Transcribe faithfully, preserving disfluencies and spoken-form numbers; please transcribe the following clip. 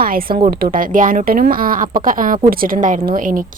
പായസം കൊടുത്തു കേട്ടോ. ധ്യാനൂട്ടനും അപ്പം കുടിച്ചിട്ടുണ്ടായിരുന്നു. എനിക്ക്.